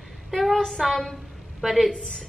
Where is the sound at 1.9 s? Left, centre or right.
Left.